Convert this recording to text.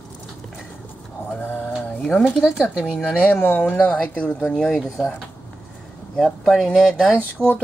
ほら、色めき立っちゃってみんなね、もう女が入ってくると匂いでさ。やっぱりね、男子校と。